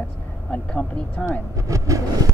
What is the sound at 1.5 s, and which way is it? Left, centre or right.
Speech, right.